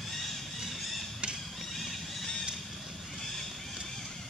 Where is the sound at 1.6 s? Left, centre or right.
Centre.